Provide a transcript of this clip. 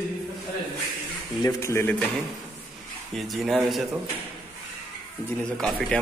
Lift ले लेते हैं। ये जीना है, वैसे तो जीने से काफ़ी टाइम।